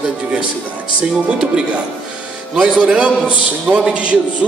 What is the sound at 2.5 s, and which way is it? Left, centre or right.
A man's voice, centre.